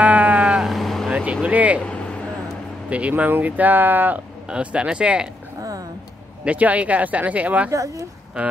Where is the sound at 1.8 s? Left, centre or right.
Centre.